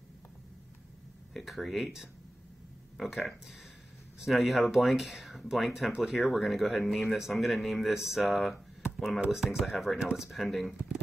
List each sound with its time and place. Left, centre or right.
1.3 s speech: centre
3.0 s speech: centre
10.0 s speech: centre
10.3 s speech: centre